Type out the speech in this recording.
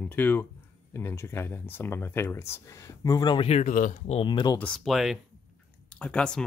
2, and Ninja Gaiden, some of my favorites. Moving over here to the little middle display, I've got some